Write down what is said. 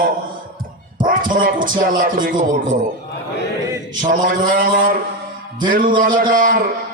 প্রার্থনা করছি, আল্লাহ তুমি কবুল করো। সম্মানিত ভাই আমার, দেলু রাজাকার।